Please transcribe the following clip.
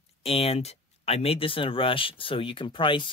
And I made this in a rush, so you can probably